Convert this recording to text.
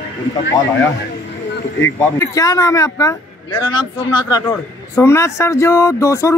उनका कॉल आया है तो एक बार। क्या नाम है आपका? मेरा नाम सोमनाथ राठौड़। सोमनाथ सर, जो 200।